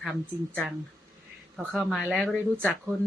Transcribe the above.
ทำจริงจัง พอเข้ามาแล้วก็ได้รู้จักคน